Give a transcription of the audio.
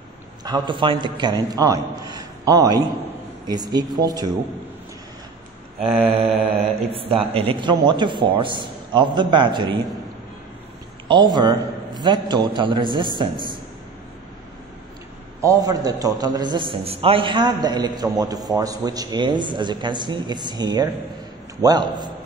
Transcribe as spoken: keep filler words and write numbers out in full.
How to find the current I? I is equal to, uh, it's the electromotive force of the battery over the total resistance. Over the total resistance. I have the electromotive force, which is, as you can see, it's here, twelve.